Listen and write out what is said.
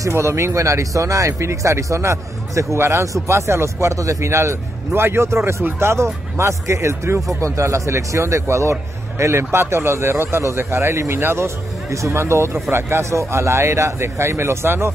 Próximo domingo en Arizona, en Phoenix, Arizona, se jugarán su pase a los cuartos de final. No hay otro resultado más que el triunfo contra la selección de Ecuador. El empate o las derrotas los dejará eliminados y sumando otro fracaso a la era de Jaime Lozano.